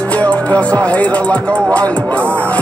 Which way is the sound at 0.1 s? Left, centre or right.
Centre.